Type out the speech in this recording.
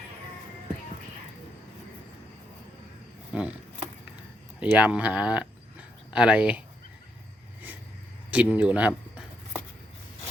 พยายามหา อะไร กินอยู่นะครับ